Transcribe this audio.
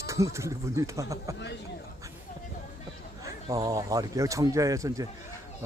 한번 들려봅니다. 이렇게 정자에서 이제.